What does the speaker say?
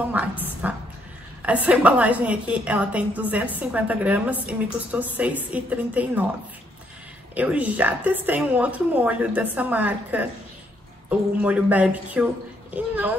Tomates, tá? Essa embalagem aqui, ela tem 250 gramas e me custou R$ 6,39. Eu já testei um outro molho dessa marca, o molho barbecue, e não